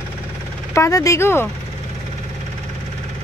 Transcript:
Pada dego.